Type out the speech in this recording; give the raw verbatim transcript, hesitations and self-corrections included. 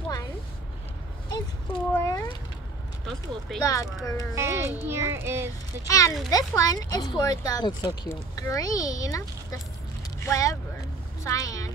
One is for Those little baby the green. And here is the And this one is for the Looks so cute. Green, the whatever, cyan.